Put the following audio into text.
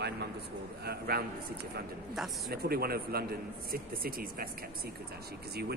Ironmonger's Wall around the City of London. And they're probably one of the city's best kept secrets, actually, because you wouldn't